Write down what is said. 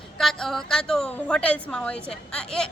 કાં તો હોટેલ્સમાં હોય છે. એ.